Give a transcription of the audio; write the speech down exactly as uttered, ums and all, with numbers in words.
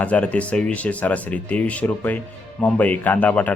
हजार ते सव्वीसशे, सरासरी तेवीसशे रुपये. मुंबई कांदा बटाटा.